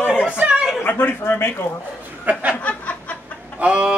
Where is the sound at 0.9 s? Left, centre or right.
Left.